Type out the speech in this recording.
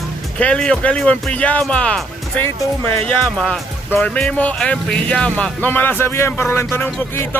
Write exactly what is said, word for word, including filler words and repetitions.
Qué lío, qué lío en pijama. Si tú me llamas, dormimos en pijama. No me la sé bien, pero la entoné un poquito.